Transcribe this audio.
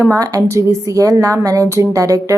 એમજીવીસીએલના managing director.